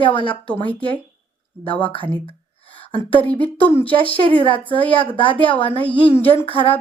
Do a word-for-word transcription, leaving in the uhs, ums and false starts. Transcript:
द्यावा लागतो माहिती आहे दवाखान्यात. आणि तरी बी तुमच्या शरीराचं एकदा देवानं इंजन खराब.